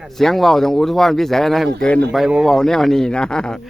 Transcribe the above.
เสียงเว้าต้องอุทุมพรพิสัยนะ เกินไปบ่เว้าแนวนี้นะ